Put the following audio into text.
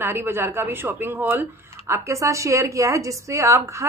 नारी बाजार का भी शॉपिंग हॉल आपके साथ शेयर किया है, जिससे आप घर